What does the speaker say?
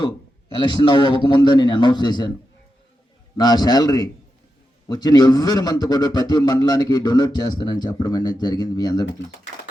Election అవ్వకముందే నేను announce చేశాను, నా శాలరీ వచ్చిన ఎవ్రీ మంత్ కూడా ప్రతి మండలానికి డొనేట్ చేస్తానని చెప్పడం అనేది జరిగింది. మీ అందరికీ తెలుసు.